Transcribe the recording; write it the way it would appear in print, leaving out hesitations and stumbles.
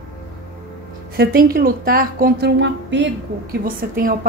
Você tem que lutar contra um apego que você tem ao